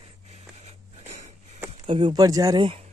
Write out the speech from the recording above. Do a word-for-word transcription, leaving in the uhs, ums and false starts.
अभी ऊपर जा रहे।